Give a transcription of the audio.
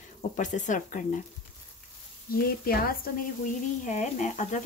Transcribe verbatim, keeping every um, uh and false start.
ऊपर से सर्व करना है। ये प्याज तो मेरी हुई हुई है, मैं अदरक।